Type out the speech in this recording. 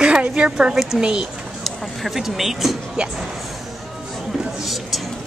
Describe your perfect mate. My perfect mate? Yes. Shit.